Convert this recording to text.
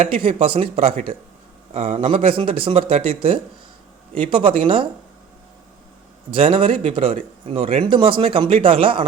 35% profit. நம்ம பேசுகிறது December 30. இப்போ பார்த்தீங்கன்னா ஜனவரி, பிப்ரவரி இன்னும் 2 மாதமே கம்ப்ளீட் ஆகலை. ஆனால்